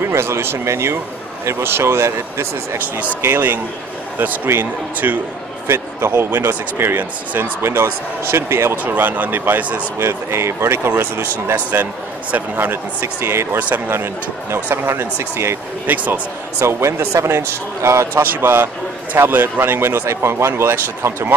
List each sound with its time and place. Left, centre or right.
0.0 s speech: right
3.2 s speech: right
8.8 s speech: right
9.9 s speech: right
11.5 s speech: right
12.5 s speech: right
15.9 s speech: right
16.5 s a man's voice: right
18.2 s speech: right